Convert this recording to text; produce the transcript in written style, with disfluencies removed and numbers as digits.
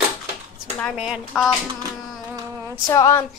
It's my man.